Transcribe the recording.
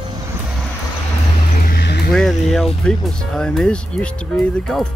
And where the old people's home is, used to be the golf